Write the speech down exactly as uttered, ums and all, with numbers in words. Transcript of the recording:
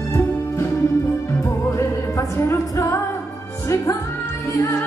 Боль потерю утра сжигая.